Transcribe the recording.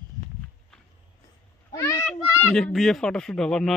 এক দিয়ে ফটোশুট হবার নয়।